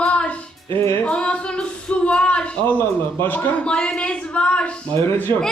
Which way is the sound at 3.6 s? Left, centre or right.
Centre.